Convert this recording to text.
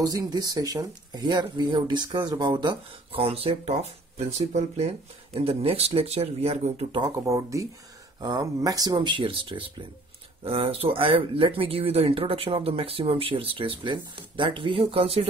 Closing this session, here we have discussed about the concept of principal plane. In the next lecture we are going to talk about the maximum shear stress plane. Let me give you the introduction of the maximum shear stress plane that we have considered.